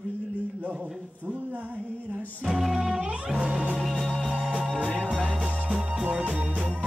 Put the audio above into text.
Really love the light I see. So relax the.